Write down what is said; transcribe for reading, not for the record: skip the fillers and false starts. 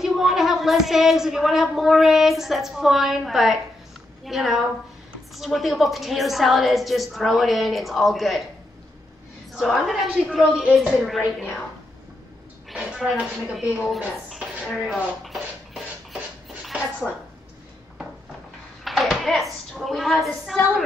You want to have less eggs, if you want to have more eggs, that's fine, but you know, it's one thing about potato salad is just throw it in, it's all good. So I'm going to actually throw the eggs in right now. I try not to make a big old mess. There we go. Excellent. Okay, next, what we have is celery.